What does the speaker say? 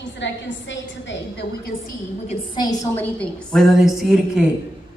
Things that I can say today that we can see, we can say so many things. Puedo decir que